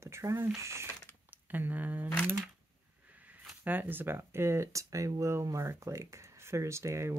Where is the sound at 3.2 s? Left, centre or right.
Right.